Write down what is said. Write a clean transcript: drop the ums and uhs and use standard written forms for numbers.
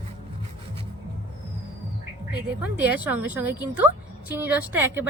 এই দেখুন, দেওয়ার সঙ্গে সঙ্গে কিন্তু চিনি রসটা একেবারে।